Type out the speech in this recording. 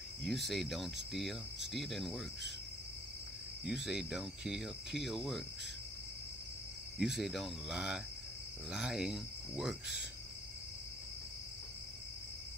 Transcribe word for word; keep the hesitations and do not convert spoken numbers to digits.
You say don't steal, stealing works. You say don't kill, kill works. You say don't lie, lying works.